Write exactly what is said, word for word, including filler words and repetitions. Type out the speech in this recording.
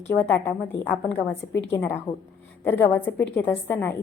किंवा ताटामध्ये आपण गव्हाचं पीठ घेणार आहोत. तर गव्हाचं पीठ घेत असताना.